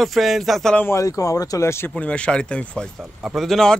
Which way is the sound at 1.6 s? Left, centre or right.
Left.